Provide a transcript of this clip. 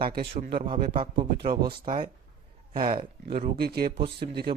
তাকে সুন্দরভাবে পাক পবিত্র অবস্থায়, হ্যাঁ, রুগীকে পশ্চিম দিকে।